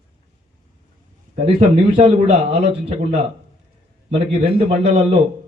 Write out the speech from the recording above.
కనీసం నిమిషాలు కూడా ఆలోచించకుండా మనకి రెండు మండలాల్లో.